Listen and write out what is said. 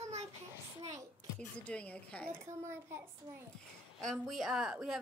My pet snake. Kids are doing okay. Look at my pet snake. We have.